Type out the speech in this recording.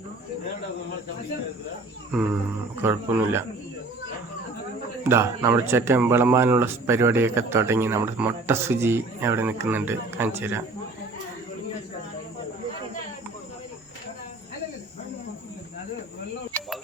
കുഴപ്പമൊന്നുമില്ല. ഇതാ നമ്മുടെ ചെക്കൻ വിളമ്പാനുള്ള പരിപാടിയൊക്കെ തുടങ്ങി. നമ്മുടെ മുട്ട സുജി അവിടെ നിൽക്കുന്നുണ്ട്, കാണിച്ചു തരാം.